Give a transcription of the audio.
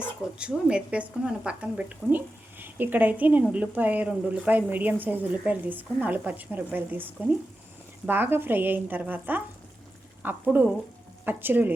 వేసుకోవచ్చు. మెదిపేసుకుని మనం పక్కన పెట్టుకుని ఇక్కడైతే నేను ఉల్లిపాయ 2 ఉల్లిపాయ మీడియం సైజు ఉల్లిపాయలు తీసుకుని 4 పచ్చిమిరపకాయలు తీసుకొని బాగా ఫ్రై అయిన తర్వాత అప్పుడు పచ్చిరొయ్యలు.